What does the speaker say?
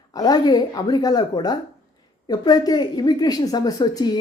అలాగే అమెరికాలో కూడా ఎప్పుడైతే ఇమిగ్రేషన్ సమస్య వచ్చి